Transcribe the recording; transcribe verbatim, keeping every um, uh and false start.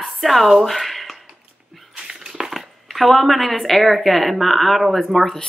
So, hello, my name is Erica, and my idol is Martha.